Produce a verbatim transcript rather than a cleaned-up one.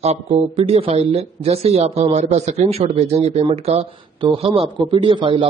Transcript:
आपको P D F file, जैसे ही आप हमारे पास स्क्रीनशॉट भेजेंगे पेमेंट का, तो हम आपको P D F file.